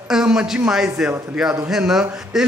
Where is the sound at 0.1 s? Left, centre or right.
Centre.